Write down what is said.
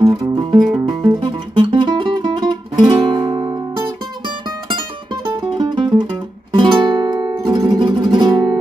(no speech)